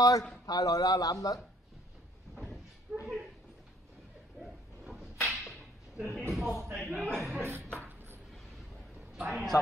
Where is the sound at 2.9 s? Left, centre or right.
Centre.